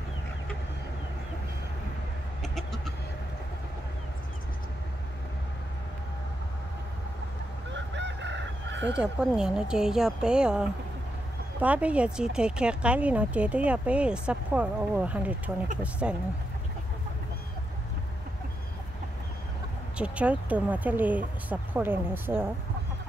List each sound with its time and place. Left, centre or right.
2.4 s chicken: centre
7.7 s fowl: right
8.9 s speech: centre
11.6 s speech: centre
20.0 s speech: centre